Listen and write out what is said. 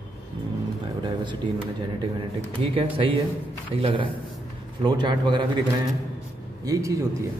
Biodiversity इन्होंने genetic वेनेटिक, ठीक है, सही है, सही लग रहा है। फ्लो चार्ट वगैरह भी दिख रहे हैं, यही चीज़ होती है।